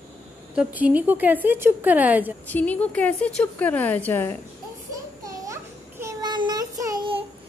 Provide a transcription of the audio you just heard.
तो अब चीनी को कैसे चुप कराया जाए? चीनी को कैसे चुप कराया जाए? ऐसे खिलाना चाहिए।